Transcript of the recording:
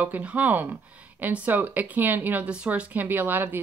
Home. And so it can, you know, the source can be a lot of these.